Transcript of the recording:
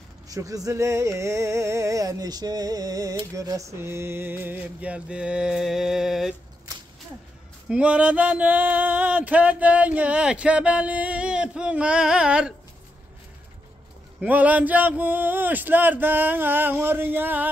Şu kızıl enişe göresim geldi. Oradan öteden kebeli pınar, olanca kuşlardan oraya.